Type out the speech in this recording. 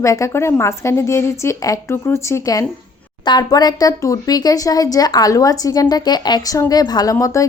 বেঁকা করে মাঝখানে দিয়ে দিচ্ছি এক টুকরো চিকেন। তারপর একটা টুথপিকের সাহায্যে আলু আর চিকেনটাকে একসঙ্গে ভালো মতো।